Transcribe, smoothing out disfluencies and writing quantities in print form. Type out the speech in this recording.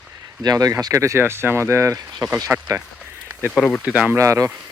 যে আমাদের ঘাস কেটে সে আসছে আমাদের সকাল 7টায়। এর পরবর্তীতে আমরা আরও